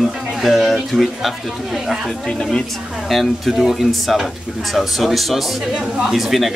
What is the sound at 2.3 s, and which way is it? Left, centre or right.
Speech, centre.